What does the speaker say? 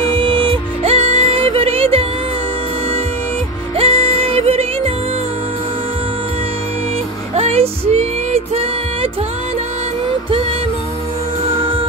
Every day, every night 愛してたなんても。